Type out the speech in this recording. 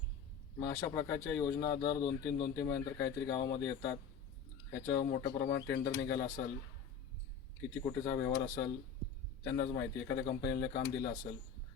मग अशा प्रकारच्या योजना दर 2-3 2-3 महिन्यानंतर काहीतरी गावामध्ये येतात. ह्याच्यावर मोठ्या प्रमाणात टेंडर निघाला असेल, किती कोटीचा व्यवहार असेल त्यांनाच माहिती, एखाद्या कंपनीला काम दिलं असेल.